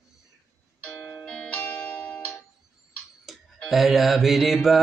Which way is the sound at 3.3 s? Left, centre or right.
Centre.